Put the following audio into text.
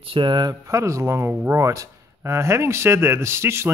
It putters along all right. Having said that, the stitch